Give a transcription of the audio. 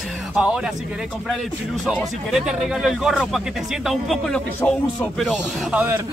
Ahora si querés comprar el piluso o si querés te regalo el gorro para que te sientas un poco lo que yo uso, pero a ver,